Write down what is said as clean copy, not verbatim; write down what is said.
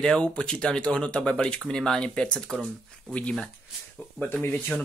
Videu, počítám, že to hodnota bude balíčku minimálně 500 korun. Uvidíme. Bude to mít větší hodnotu.